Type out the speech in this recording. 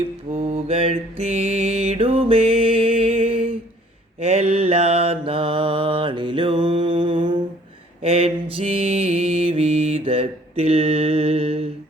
പുകഴ്ത്തിയിടുമേ എല്ലാ നാളിലും എൻ ജീവിതത്തിൽ.